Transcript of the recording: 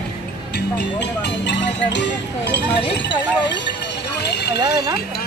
Marisa, ahí, allá adelante.